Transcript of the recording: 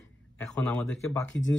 এখন আমাদেরকে বাকি জিনিস।